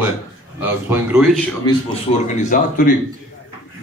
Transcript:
Gospodin Grujić, mi smo suorganizatori.